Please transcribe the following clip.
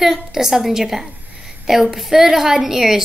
To southern Japan. They will prefer to hide in areas.